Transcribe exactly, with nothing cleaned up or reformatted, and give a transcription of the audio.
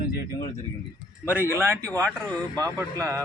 చేయటం కూడా జరిగింది. మరి ఇలాంటి వాటరు బాపట్ల.